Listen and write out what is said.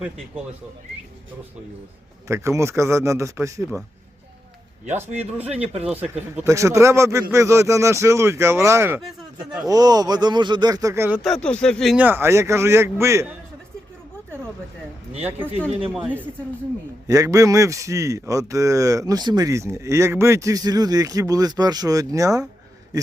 І колесо розслоїлося. Так кому сказати треба спасибо? Я своїй дружині перш за все кажу, бо Так що треба підписуватися на Шелудька, правильно? Підписуватися на О, тому що дехто каже, та то все фігня. А я кажу, якби. Що ви стільки роботи робите. Просто Ніяких фігні немає. Не всі це розуміють. Якби ми всі, от, ну всі ми різні, і якби ті всі люди, які були з першого дня, і